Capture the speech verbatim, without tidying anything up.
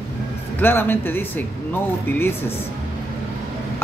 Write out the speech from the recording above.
Claramente dice, no utilices.